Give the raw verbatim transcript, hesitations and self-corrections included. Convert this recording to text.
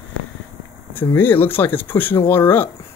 To me, it looks like it's pushing the water up.